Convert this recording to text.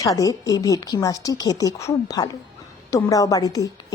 স্বাদের এই ভেটকি মাছটি খেতে খুব ভালো। তোমরাও বাড়িতে।